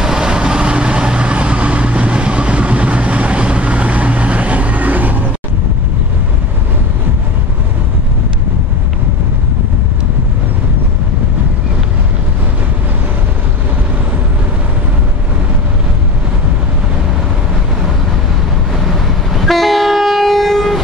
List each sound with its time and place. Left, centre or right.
0.0 s vehicle: centre; by 5.3 s right
18.9 s train: centre